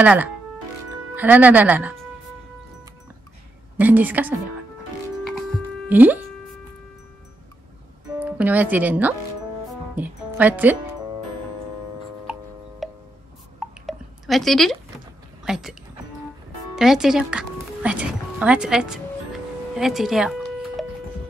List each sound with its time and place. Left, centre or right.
0.0 s speech: centre
3.7 s speech: centre
5.9 s speech: centre
8.2 s speech: centre
12.8 s music: centre
13.6 s a sound: centre
15.4 s speech: centre
16.7 s speech: centre